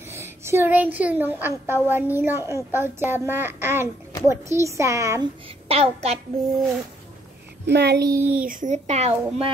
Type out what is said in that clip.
ชื่อเล่นชื่อน้องอังเปาวันนี้น้องอังเปาจะมาอ่านบทที่3เต่ากัดมือ มาลีซื้อเต่ามา